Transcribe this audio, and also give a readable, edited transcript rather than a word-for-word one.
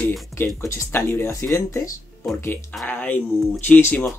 Que el coche está libre de accidentes, porque hay muchísimos